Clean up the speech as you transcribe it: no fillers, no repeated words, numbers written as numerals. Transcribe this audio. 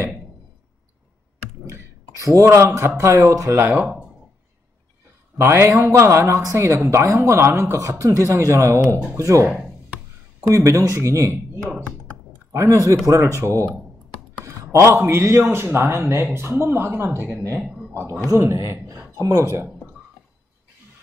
주어랑 같아요? 달라요? 나의 형과 나는 학생이다. 그럼 나의 형과 나는 같은 대상이잖아요. 그죠? 그럼 이 몇 형식이니? 2형식. 알면서 왜 구라를 쳐? 아, 그럼 1, 2형식 나눴네. 그럼 3번만 확인하면 되겠네. 아, 너무 좋네. 3번 해보세요.